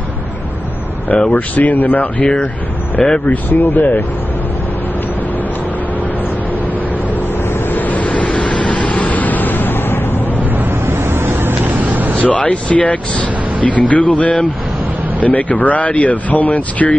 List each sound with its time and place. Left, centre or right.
1.3 s speech: left
3.3 s speech: left
7.7 s vehicle: left
10.9 s vehicle: right
12.2 s speech: left